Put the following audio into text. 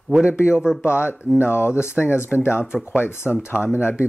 Would it be overbought? No, this thing has been down for quite some time, and I'd be